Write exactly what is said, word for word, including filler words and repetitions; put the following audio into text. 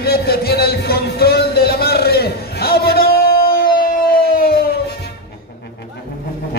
Jinete tiene el control del amarre. ¡Vámonos!